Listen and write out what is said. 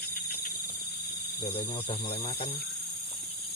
Lelenya udah mulai makan.